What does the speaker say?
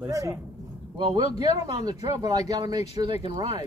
Lacey? Well, we'll get them on the trail, but I got to make sure they can ride.